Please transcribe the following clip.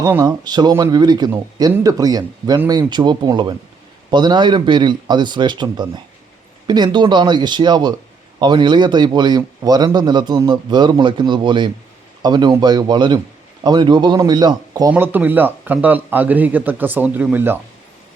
വർണ്ണന ശലോമോൻ വിവരിക്കുന്നു. എന്റെ പ്രിയൻ വെണ്മയും ചുവപ്പുമുള്ളവൻ, 10,000 പേരിൽ അതിശ്രേഷ്ഠൻ തന്നെ. പിന്നെ എന്തുകൊണ്ടാണ് യെശയ്യാവ് അവൻ ഇളയ തൈ പോലെയും വരണ്ട നിലത്തുനിന്ന് വേർ മുളയ്ക്കുന്നത് പോലെയും അവന്റെ മുമ്പായി വളരും, അവന് രൂപഗുണമില്ല, കോമളത്വമില്ല, കണ്ടാൽ ആഗ്രഹിക്കത്തക്ക സൗന്ദര്യവുമില്ല.